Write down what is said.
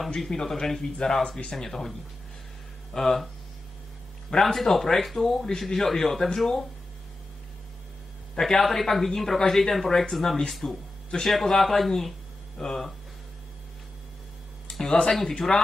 Můžu jich mít otevřených víc zaráz, když se mně to hodí. V rámci toho projektu, když ho otevřu, tak já tady pak vidím pro každý ten projekt seznam listů, což je jako zásadní feature.